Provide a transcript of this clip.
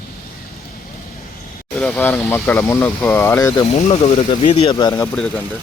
இதில் பாருங்க மக்களை, முன்னுக்கு ஆலயத்தை முன்னுக்கு இருக்க வீதியை பாருங்க எப்படி இருக்குண்டு.